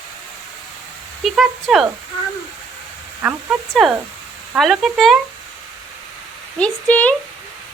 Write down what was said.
কি খাচ্ছ? আম খাচ্ছ? ভালো খেতে? মিষ্টি?